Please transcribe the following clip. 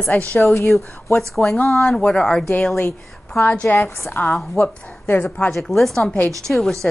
I show you what's going on, what are our daily projects, there's a project list on page 2 which says